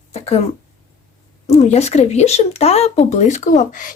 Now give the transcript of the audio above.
таким, ну, яскравішим та поблискував.